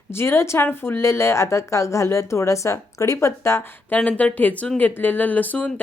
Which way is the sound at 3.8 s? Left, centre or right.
Left.